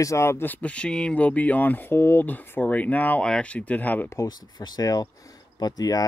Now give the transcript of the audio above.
This machine will be on hold for right now. I actually did have it posted for sale, but the ad